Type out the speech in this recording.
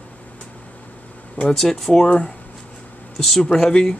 Well, that's it for the Superheavy